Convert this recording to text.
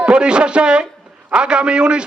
পরিশেষে আগামী 19।